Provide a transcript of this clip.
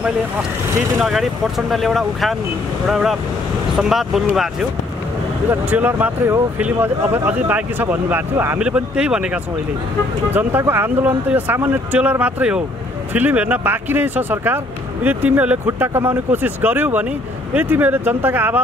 मैले केही दिन अगाडि प्रचण्डले एउटा उखान एउटा संवाद बोल्नु भएको थियो, यो त ट्रेलर मात्रै हो, फिल्म अब अझै बाँकी छ भन्नुभएको थियो। हामीले पनि त्यही भनेका छौँ। अहिले जनताको आन्दोलन त यो सामान्य ट्रेलर मात्रै हो, फिल्म हेर्न बाँकी नै छ सरकार। यदि तिमीहरूले खुट्टा कमाउने कोसिस गर्यौ भने, यदि तिमीहरूले जनताको आवाज।